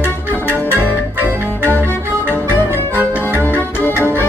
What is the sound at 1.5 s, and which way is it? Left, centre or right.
Music, left.